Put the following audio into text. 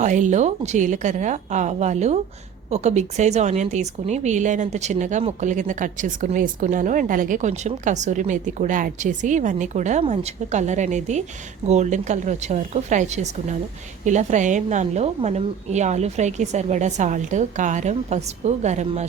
ఆయిల్లో జీలకర్ర, ఆవాలు, ఒక big size onion తీసుకుని వీలైనంత చిన్నగా ముక్కల కింద కట్ చేసుకుని వేసుకున్నాను. అండ్ అలాగే కొంచెం కసూరి మేతి కూడా యాడ్ చేసి ఇవన్నీ కూడా మంచిగా కలర్ అనేది గోల్డెన్ కలర్ వచ్చే వరకు ఫ్రై చేసుకున్నాను. ఇలా ఫ్రై అయిన దానిలో మనం ఈ ఆలు ఫ్రైకి సరిపడా సాల్ట్, కారం, పసుపు, గరం.